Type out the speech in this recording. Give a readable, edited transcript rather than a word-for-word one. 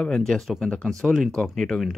And just open the console incognito window.